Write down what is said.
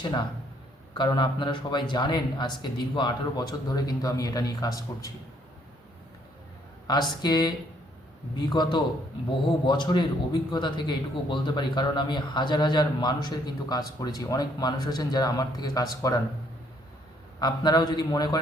না, কারণ আপনারা সবাই জানেন আজকে দীর্ঘ 18 বছর ধরে কিন্তু আমি এটা নিয়ে কাজ করছি। আজকে বিগত বহু বছরের অভিজ্ঞতা থেকে এটুকু বলতে পারি, কারণ আমি হাজার হাজার মানুষের কিন্তু কাজ করেছি। অনেক মানুষ আছেন যারা আমার থেকে কাজ করান। আপনারাও যদি মনে করেন।